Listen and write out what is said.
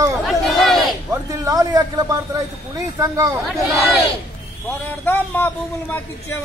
వర్ధిల్లాలి అఖిల భారత రైతు కూలీ సంఘం. పోరాడదాం మా భూములు మాకిచ్చే.